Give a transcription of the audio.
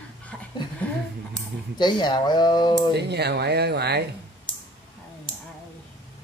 Cháy nhà ngoại ơi. Cháy nhà ngoại ơi ngoại.